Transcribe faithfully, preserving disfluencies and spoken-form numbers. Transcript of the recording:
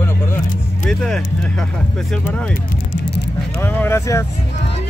Buenos cordones. ¿Viste? Especial para hoy. Nos vemos, gracias.